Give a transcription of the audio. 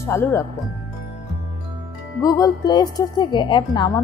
চালু রাখুন। Google play store থেকে অ্যাপ নামানো।